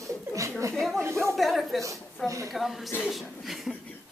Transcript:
Your family will benefit from the conversation.